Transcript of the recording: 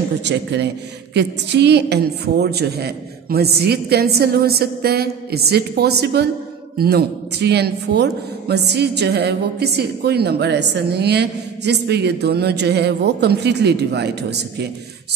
को चेक करें कि 3 एंड 4 जो है मज़ीद कैंसिल हो सकता है। Is it possible? No. 3 and 4 मज़ीद जो है वो किसी कोई नंबर ऐसा नहीं है जिस पे ये दोनों जो है वो कम्प्लीटली डिवाइड हो सके।